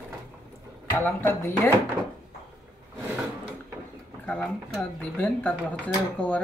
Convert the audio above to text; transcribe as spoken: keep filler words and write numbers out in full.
কালামটা দিয়ে কালামটা দিবেন, তারপর হচ্ছে।